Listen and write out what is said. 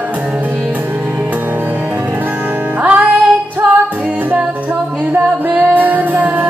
I ain't talking about men.